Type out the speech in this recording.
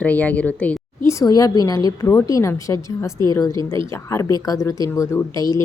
Dry ಆಗಿರುತ್ತೆ. ಈ ಸೋಯಾಬೀನಲ್ಲಿ protein ಅಂಶ ಜಾಸ್ತಿ ಇರೋದ್ರಿಂದ ಯಾರು ಬೇಕಾದರೂ ತಿನ್ಬೋದು ಡೈಲಿ.